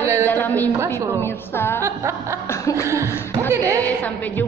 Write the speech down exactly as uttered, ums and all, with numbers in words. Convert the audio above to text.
Dalam mimpi pemirsa. Oke deh. Sampai jumpa.